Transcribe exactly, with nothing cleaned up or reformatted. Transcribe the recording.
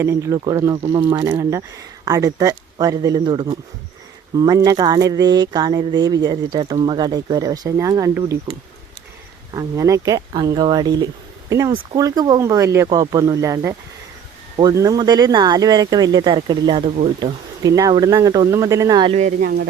എന്റെ ഉള്ളിൽ കൂടെ നോക്കുമ്പോൾ ഉമ്മാനെ കണ്ട അടുത്ത ഒരതിലും തുടങ്ങും. ഉമ്മ എന്നെ കാണരുതേ കാണരുതേ വിചാരിച്ചിട്ടാട്ടോ ഉമ്മ കടയ്ക്ക് വരെ. പക്ഷെ ഞാൻ കണ്ടുപിടിക്കും. അങ്ങനെയൊക്കെ അങ്കവാടിയിൽ. പിന്നെ സ്കൂളിലേക്ക് പോകുമ്പോൾ വലിയ കുഴപ്പമൊന്നുമില്ലാണ്ട് ഒന്ന് മുതൽ നാല് വരെയൊക്കെ വലിയ തിരക്കേടില്ലാതെ പോയിട്ടോ. പിന്നെ അവിടുന്ന് അങ്ങോട്ട് ഒന്ന് മുതൽ നാല് വരെ ഞങ്ങളുടെ.